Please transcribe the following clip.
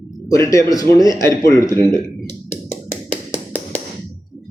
1 table spoon അരിപ്പൊടി എടുത്തിട്ടുണ്ട്.